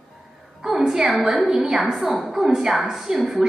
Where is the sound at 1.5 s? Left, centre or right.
Centre.